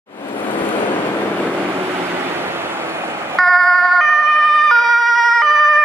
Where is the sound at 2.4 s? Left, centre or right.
Right.